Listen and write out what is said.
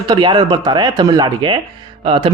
ಯಾರ್ಯಾರು ಬರ್ತಾರೆ ತಮಿಳುನಾಡಿಗೆ?